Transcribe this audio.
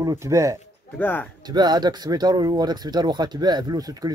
تباع. تباع. تباع هذاك السبيطار، وهذاك السبيطار واخا تباع فلوسه. تكون.